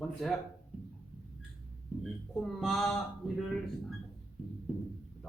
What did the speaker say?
번째 2,1을 지나고. 그